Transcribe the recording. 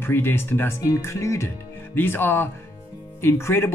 Predestined Us included. These are incredible.